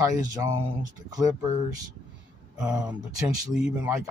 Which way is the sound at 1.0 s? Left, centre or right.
Centre.